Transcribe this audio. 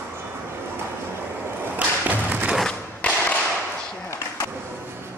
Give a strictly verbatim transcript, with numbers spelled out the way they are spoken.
(no speech)